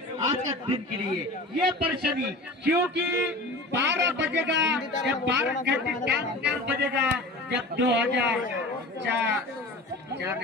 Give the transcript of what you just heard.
आज का दिन के लिए ये परेशानी, क्योंकि 12 बजेगा जब 12 घंटे टाइम बजेगा जब 2004।